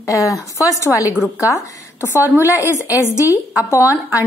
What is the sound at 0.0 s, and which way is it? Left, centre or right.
A woman's voice, left.